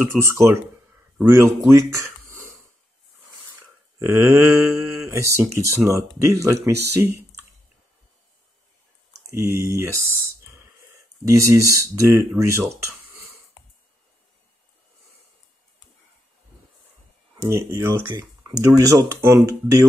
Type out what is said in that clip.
AnTuTu score real quick. I think it's not this. Let me see. Yes, this is the result. Yeah, okay, the result on the